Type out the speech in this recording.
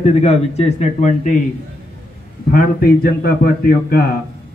అతిథిగా విచ్చేసినటువంటి భారతీయ జనతా పార్టీ యొక్క